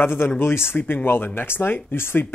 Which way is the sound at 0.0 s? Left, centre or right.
Left.